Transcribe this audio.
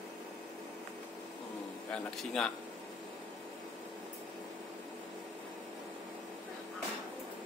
Kayak anak singa.